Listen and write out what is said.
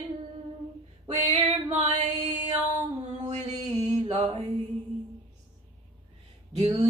Where my young Willie lies. Do.